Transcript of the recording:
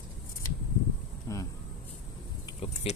Cukup.